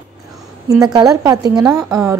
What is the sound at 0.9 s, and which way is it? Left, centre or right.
Speech, centre.